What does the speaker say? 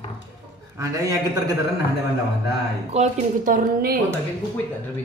Ada yang getar-getaran, ada mandai-mandai. Kau kin getaren ni. Kau tak kin kukuit tak dari.